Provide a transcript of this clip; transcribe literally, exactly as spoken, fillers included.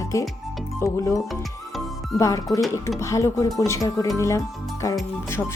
থাকে, ওগুলো বার করে একটু ভালো করে পরিষ্কার করে নিলাম, কারণ সব।